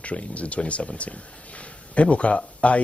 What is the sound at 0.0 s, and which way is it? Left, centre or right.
Speech, left.